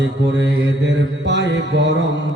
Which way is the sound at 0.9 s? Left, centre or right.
Right.